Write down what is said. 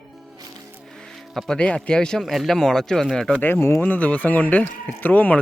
അപ്പോൾ അതേ അത്യാവശ്യം എല്ലാം മുളച്ച് വന്നു കേട്ടോ. അതേ 3 ദിവസം കൊണ്ട് ഇത്രയും മുളച്ച്.